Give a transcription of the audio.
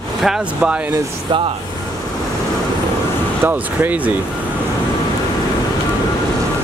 Passed by and it stopped. That was crazy.